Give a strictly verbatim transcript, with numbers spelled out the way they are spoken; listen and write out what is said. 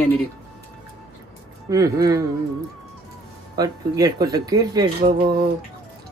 यहाँनिर। यसको त के टेस्ट बाबु?